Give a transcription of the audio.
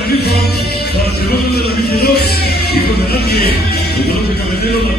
Para Semana de la 22, hijo de nadie, el de Cafetero.